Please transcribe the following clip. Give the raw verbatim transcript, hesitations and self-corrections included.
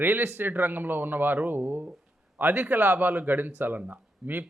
Real estate రంగంలో ఉన్నవారు అధిక లాభాలు గడించాలన్నా, మీ.